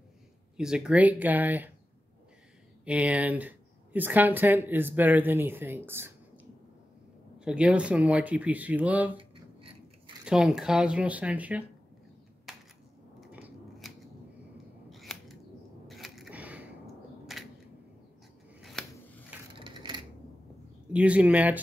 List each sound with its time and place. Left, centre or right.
0.6 s speech: centre
2.8 s speech: centre
9.1 s a sound: right
10.2 s speech: centre
12.5 s a sound: centre
14.9 s scissors: centre
15.9 s a sound: centre
18.6 s scissors: centre
19.6 s typewriter: centre
20.9 s speech: centre